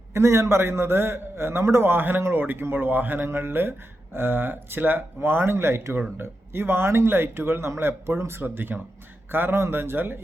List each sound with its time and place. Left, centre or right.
0.1 s a man's voice: right